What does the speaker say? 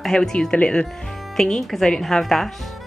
How to use the little thingy because I didn't have that.